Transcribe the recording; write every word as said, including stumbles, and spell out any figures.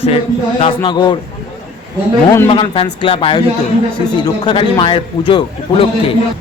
Dasnagar Mohun Bagan fans club আয়োজিত শ্রী শ্রী রক্ষাকালী মায়ের পুজো উপলক্ষে।